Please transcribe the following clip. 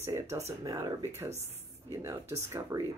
Say it doesn't matter because, you know, Discovery.